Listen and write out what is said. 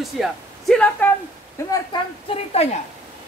Manusia. Silakan dengarkan ceritanya.